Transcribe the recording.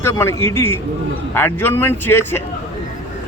মানে ED adjournment চেয়েছে।